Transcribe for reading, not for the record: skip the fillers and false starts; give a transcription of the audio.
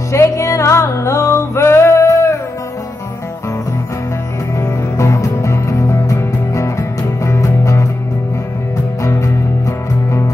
Shaking all over.